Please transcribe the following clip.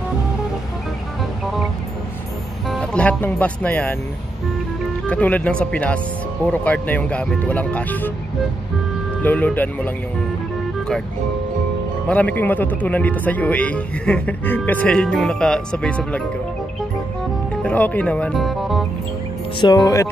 At lahat ng bus na yan, katulad ng sa Pinas, puro card na yung gamit, walang cash. Loloadan mo lang yung card mo. Marami kayong matututunan dito sa UAE kasi yun yung nakasabay sa vlog ko. Pero okay naman. So, eto.